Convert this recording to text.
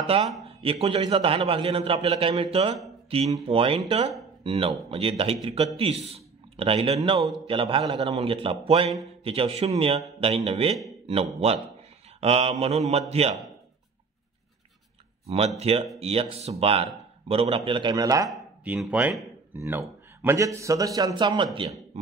आता 39ला 10 भागल्यानंतर आपल्याला काय मिळतं? 3.9, म्हणजे 10 त्रिक 30, राहिलं 9, त्याला भाग लागणार म्हणून घेतला पॉईंट, त्याच्यावर 0, 10 नव्वे 90. म्हणून मध्य एक्स बार बरोबर आपल्याला काय मिळाला? 3.9. म्हणजे सदस्यांचा मध्य.